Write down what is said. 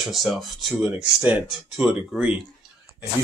Yourself to an extent, to a degree. If you